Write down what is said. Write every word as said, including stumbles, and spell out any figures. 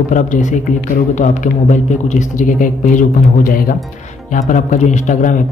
ऊपर आप जैसे ही क्लिक करोगे तो आपके मोबाइल पे कुछ इस तरीके का एक पेज ओपन हो जाएगा। यहाँ पर आपका जो इंस्टाग्राम।